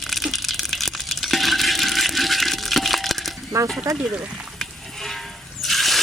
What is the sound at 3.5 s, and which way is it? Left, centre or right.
Speech, right.